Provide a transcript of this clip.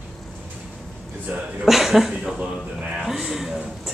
Because it always need to load the maps and the.